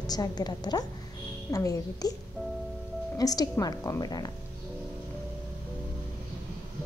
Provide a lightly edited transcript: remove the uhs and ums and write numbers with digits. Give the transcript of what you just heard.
ಆಗದಿರೋ ಥರ ನಾವು ಈ ರೀತಿ ಸ್ಟಿಕ್ ಮಾಡ್ಕೊಂಬಿಡೋಣ.